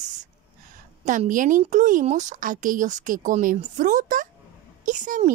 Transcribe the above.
También incluimos aquellos que comen fruta y semillas.